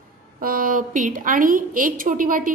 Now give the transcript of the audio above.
पीठ आणि एक छोटी वाटी.